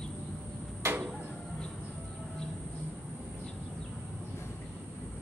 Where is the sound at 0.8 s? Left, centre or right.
Right.